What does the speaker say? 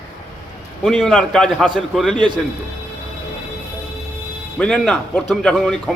উনি ওনার কাজ হাসিল করে নিয়েছেন তো, বুঝলেন না? প্রথম যখন উনি।